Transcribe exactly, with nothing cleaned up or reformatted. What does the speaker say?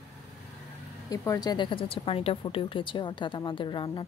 এ পর্যায়ে দেখা যাচ্ছে পানিটা ফুটে উঠেছে, অর্থাৎ আমাদের রান্না।